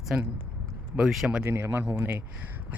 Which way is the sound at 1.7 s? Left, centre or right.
Right.